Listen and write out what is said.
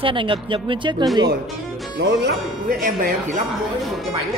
Xe này nhập nguyên chiếc cơ gì? Rồi. Nó lắp, em về em chỉ lắp mỗi một cái bánh.